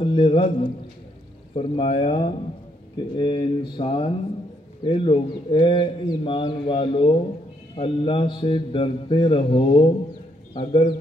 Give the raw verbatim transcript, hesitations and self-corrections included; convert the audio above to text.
लिगद। फरमाया कि ए इंसान, ए लोग, ए ईमान वालो, अल्लाह से डरते रहो। अगर।